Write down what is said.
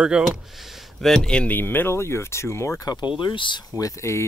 Then in the middle, you have two more cup holders with a